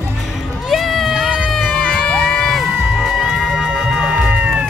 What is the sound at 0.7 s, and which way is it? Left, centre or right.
Run, centre.